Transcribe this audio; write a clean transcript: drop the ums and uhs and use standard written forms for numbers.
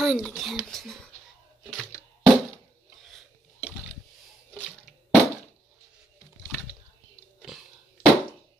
Behind the counter.